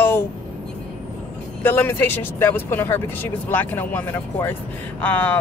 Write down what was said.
The limitations that was put on her because she was black and a woman, of course.